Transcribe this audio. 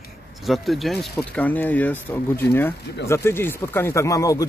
Za tydzień spotkanie jest o godzinie? Za tydzień spotkanie tak mamy o godzinie.